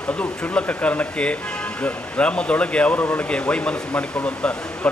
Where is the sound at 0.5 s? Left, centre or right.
Left.